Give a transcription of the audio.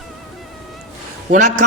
உனக்கு.